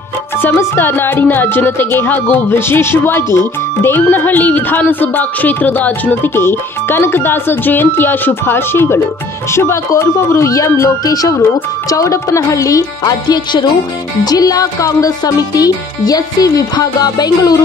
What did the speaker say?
ಸಮಸ್ತ ನಾಡಿನ ಜನತೆಗೆ ಹಾಗೂ ವಿಶೇಷವಾಗಿ ದೇವನಹಳ್ಳಿ ವಿಧಾನಸಭಾ ಕ್ಷೇತ್ರದ ಜನತೆಗೆ ಕನಕದಾಸ ಜಯಂತಿಯ ಶುಭಾಶಯಗಳು. ಶುಭ ಕೋರುವವರು ಎಂ ಲೋಕೇಶ್ ಅವರು, ಚೌಡಪ್ಪನಹಳ್ಳಿ ಅಧ್ಯಕ್ಷರು, ಜಿಲ್ಲಾ ಕಾಂಗ್ರೆಸ್ ಸಮಿತಿ ಎಸ್ಸಿ ವಿಭಾಗ, ಬೆಂಗಳೂರು.